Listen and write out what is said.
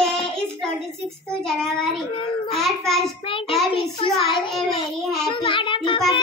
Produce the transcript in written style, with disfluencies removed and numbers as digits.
Today is 26th January. At first, I wish you all a very happy Republic.